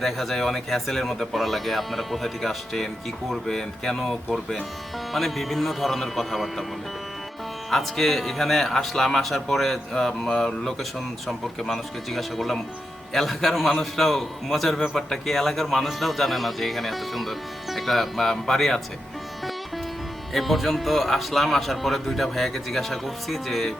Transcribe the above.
দেখা যায় অনেক হ্যাসেলের মধ্যে পড়া লাগে, আপনারা কোথা থেকে আসছেন, কি করবেন, কেন করবেন, মানে বিভিন্ন ধরনের কথাবার্তা বলে। আজকে এখানে আসলাম, আসার পরে লোকেশন সম্পর্কে মানুষকে জিজ্ঞাসা করলাম। এলাকার মানুষরাও, মজার ব্যাপারটা কি, এলাকার মানুষরাও জানে না যে এখানে এত সুন্দর একটা বাড়ি আছে। এ পর্যন্ত আসলাম, আসার পরে দুইটা ভাইয়াকে জিজ্ঞাসা করছি যে।